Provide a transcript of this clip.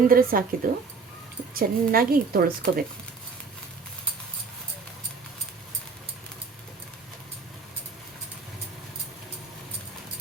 ಅಂದರೆ ಸಾಕಿದು ಚೆನ್ನಾಗಿ ತೊಳಸ್ಕೋಬೇಕು.